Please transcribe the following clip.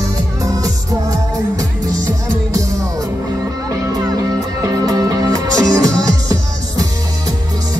Sky, just let me go.